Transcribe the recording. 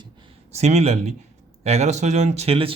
Similarly 1100 জন ছেলে।